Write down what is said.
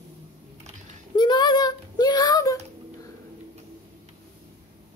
Не надо, не надо.